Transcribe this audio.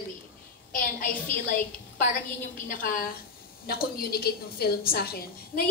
And I feel like parang yun yung pinaka na-communicate ng film sa akin. Na.